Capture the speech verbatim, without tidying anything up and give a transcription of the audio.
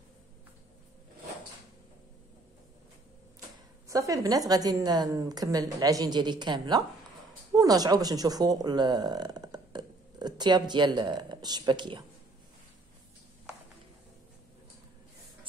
صافي البنات غادي نكمل العجين ديالي كاملة ونرجعوا باش نشوفوا الطياب ديال الشباكيه.